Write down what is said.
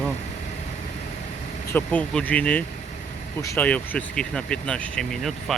Co pół godziny puszczają wszystkich na 15 minut.